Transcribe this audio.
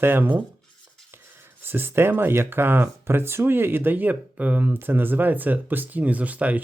Система, яка працює і дає, це називається постійний зростаючий.